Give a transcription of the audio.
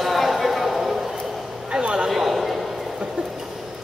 爱换人无？